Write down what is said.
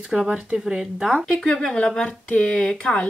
La parte fredda e qui abbiamo la parte calda.